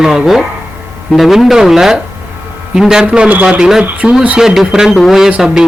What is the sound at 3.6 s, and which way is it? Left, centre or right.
A man's voice, centre.